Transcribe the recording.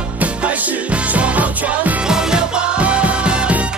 还是说好全忘了吧。